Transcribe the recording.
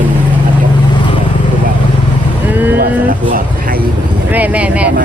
อาจจะ คือว่า คือว่าไทย ແມ່ນໆໆ.